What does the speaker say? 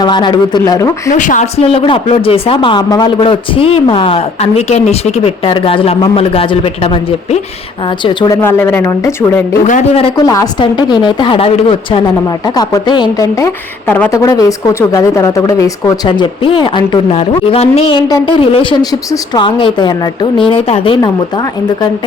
అని అడుగుతున్నారు. నేను షార్ట్స్లలో కూడా అప్లోడ్ చేసా. మా అమ్మ వాళ్ళు కూడా వచ్చి మా అన్వికి అండ్ నిష్వికి పెట్టారు గాజులు, అమ్మమ్మలు గాజులు పెట్టడం అని చెప్పి. చూడని వాళ్ళు ఎవరైనా ఉంటే చూడండి. ఉగాది వరకు లాస్ట్ అంటే నేనైతే హడావిడిగా వచ్చాను అనమాట. కాకపోతే ఏంటంటే తర్వాత కూడా వేసుకోవచ్చు, ఉగాది తర్వాత కూడా వేసుకోవచ్చు అని చెప్పి అంటున్నారు. ఇవన్నీ ఏంటంటే రిలేషన్షిప్స్ స్ట్రాంగ్ అవుతాయి అన్నట్టు నేనైతే అదే నమ్ముతా. ఎందుకంటే